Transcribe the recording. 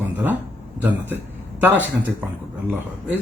বান্দারা জান্নাতে, তারা সেখান থেকে পান করবে। আল্লাহ। এই।